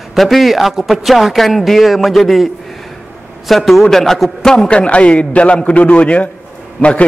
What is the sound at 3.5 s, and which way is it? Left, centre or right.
A man's voice, centre.